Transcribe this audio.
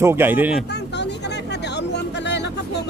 โชคใหญ่ด้วยนี่ ตั้งโต๊ะนี้ก็ได้ค่ะเดี๋ยวเอารวมกันเลยแล้วก็พวง